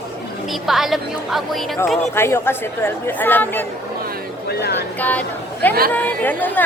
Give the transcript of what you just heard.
Hindi pa alam yung amoy ng ganito. Oo, kayo kasi 12 years, alam niyo. Wala. Magkano. Ganun na rin. Ganun na.